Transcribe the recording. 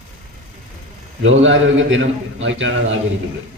ലോകാരോഗ്യ ദിനം ആയിട്ടാണ് അത് ആചരിക്കുന്നത്.